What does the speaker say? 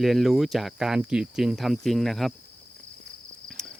เรียนรู้จากการกรีดจริงทำจริงนะครับ